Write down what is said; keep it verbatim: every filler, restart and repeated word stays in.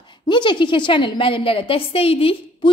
Necə ki, keçən il müəllimlərə dəstək idik, bu